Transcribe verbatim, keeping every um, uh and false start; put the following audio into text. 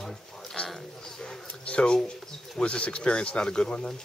Um, So was this experience not a good one then?